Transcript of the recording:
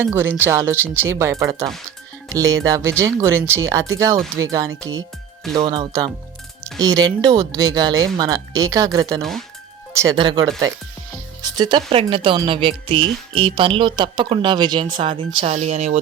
గురించి ఆలోచించి భయపడతాం, లేదా విజయం గురించి అతిగా ఉద్వేగానికి లోనవుతాం. ఈ రెండు ఉద్వేగాలే మన ఏకాగ్రతను చెదరగొడతాయి. స్థితప్రజ్ఞత ఉన్న వ్యక్తి ఈ పనిలో తప్పకుండా విజయం సాధించాలి అనే.